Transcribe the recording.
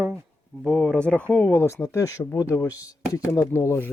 Бо розраховувалось на те, що буде ось тільки на дно ложити.